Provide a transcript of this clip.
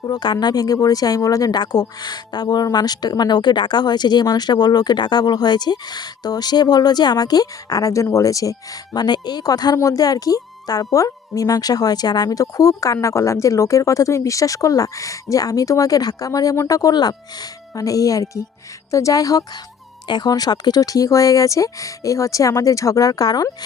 পুরো কান্না ভেঙে পড়েছে। আমি বললাম যে ডাকো। তারপর মানুষটা মানে ওকে ডাকা হয়েছে, যে মানুষটা বললো ওকে ডাকা হয়েছে, তো সে বললো যে আমাকে আরেকজন বলেছে। মানে এই কথার মধ্যে আর কি তারপর মীমাংসা হয়েছে। আর আমি তো খুব কান্না করলাম যে লোকের কথা তুমি বিশ্বাস করলা, যে আমি তোমাকে ধাক্কা মারি এমনটা করলাম, মানে এই আর কি। তো যাই হোক, এখন সব কিছু ঠিক হয়ে গেছে। এই হচ্ছে আমাদের ঝগড়ার কারণ।